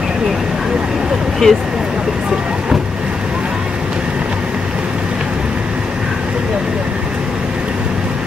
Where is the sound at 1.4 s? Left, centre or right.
Centre.